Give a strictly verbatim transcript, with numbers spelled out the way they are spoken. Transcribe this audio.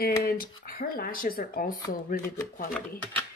And her lashes are also really good quality.